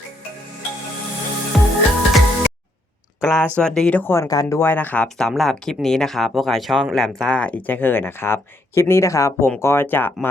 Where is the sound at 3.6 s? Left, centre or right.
Centre.